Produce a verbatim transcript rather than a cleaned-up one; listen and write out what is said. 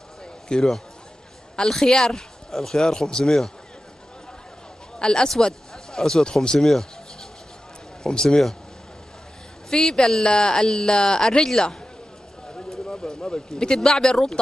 كيلو. الخيار؟ الخيار خمسمية. الأسود؟ أسود خمسمية خمسمية. في ال- ال- الرجلة بتتباع بالربطة.